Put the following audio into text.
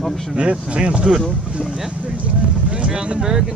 Yeah, sounds good. Yeah. Around the Berg.